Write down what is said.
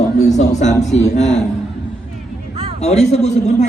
1 2 3 4 5เอาวันนี้สบู่สมุนไพร